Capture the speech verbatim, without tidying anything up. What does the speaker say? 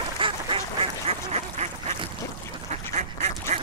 (no speech)